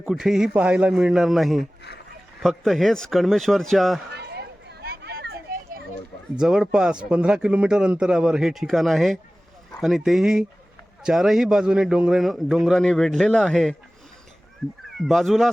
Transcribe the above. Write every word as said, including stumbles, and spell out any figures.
कुठेही पाहायला मिळणार नाही. फक्त हेच कळमेश्वरच्या जवळपास पंधरा किलोमीटर अंतरावर हे ठिकाण आहे आणि तेही चारही बाजूने डोंगर डोंगराने वेढलेलं आहे. बाजूला.